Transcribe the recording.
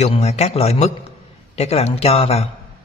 Dùng các loại mứt để các bạn cho vào.